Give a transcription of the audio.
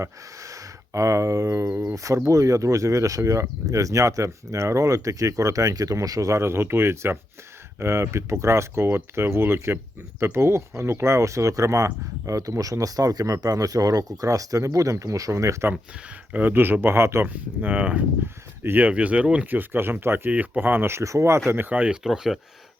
А фарбую я, друзі, вирішив я зняти ролик такий коротенький, тому що зараз готується під покраску от вулики ППУ нуклеуси, зокрема, тому що наставки ми, певно, цього року красити не будемо, тому що в них там дуже багато є візерунків, скажімо так, і їх погано шліфувати, нехай їх трохи.